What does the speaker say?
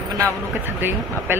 बना बना के थक गई हूँ। अब पहले।